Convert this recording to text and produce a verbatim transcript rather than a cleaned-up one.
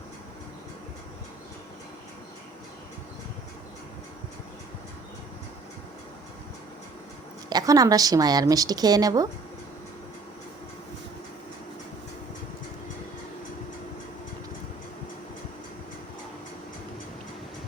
এখন আমরা সিমাই আর মিষ্টি খেয়ে নেব।